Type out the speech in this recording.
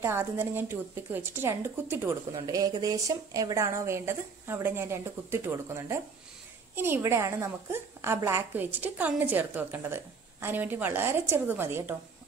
ആദ്യം തന്നെ ഞാൻ ടൂത്ത് പിക്ക് വെച്ചിട്ട് രണ്ട് കുത്തിട്ട് കൊടുക്കുന്നുണ്ട്. ഏകദേശം എവിടാണോ വേണ്ടത് അവിടെ ഞാൻ രണ്ട് കുത്തിട്ട് കൊടുക്കുന്നുണ്ട്. ഇനി ഇവിടെയാണ് നമുക്ക് ആ ബ്ലാക്ക് വെച്ചിട്ട് കണ്ണ് ചേർത്ത് വെക്കേണ്ടത്. അതിനുവേണ്ടി വളരെ ചെറുത് മതി കേട്ടോ.